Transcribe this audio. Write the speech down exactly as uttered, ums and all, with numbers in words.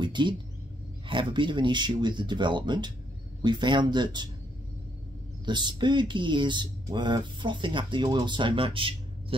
We did have a bit of an issue with the development. We found that the spur gears were frothing up the oil so much.